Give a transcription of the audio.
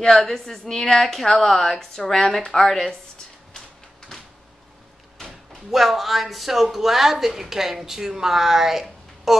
Yeah, this is Nina Kellogg, ceramic artist. Well, I'm so glad that you came to my